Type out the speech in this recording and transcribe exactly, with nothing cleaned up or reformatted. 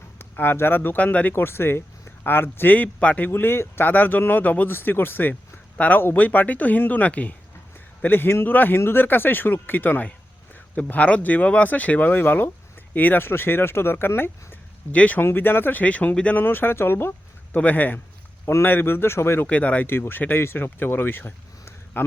আর যারা দোকানদারি করছে আর যেই পার্টিগুলি চাঁদার জন্য জবরদস্তি করছে, তারা উভয় পার্টি তো হিন্দু নাকি? তাহলে হিন্দুরা হিন্দুদের কাছেই সুরক্ষিত নয়। তো ভারত যেভাবে আছে সেভাবেই ভালো। এই রাষ্ট্র সেই রাষ্ট্র দরকার নাই, যে সংবিধান আছে সেই সংবিধান অনুসারে চলবো। তবে হ্যাঁ, অন্যায়ের বিরুদ্ধে সবাই রুখে দাঁড়াইতেইব, সেটাই হচ্ছে সবচেয়ে বড় বিষয়।